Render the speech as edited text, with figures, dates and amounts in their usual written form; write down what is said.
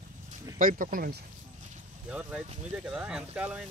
Pipe తక్కువ రండి sir. ఎవరు రైతు మీదే కదా? ఎంతకాలం?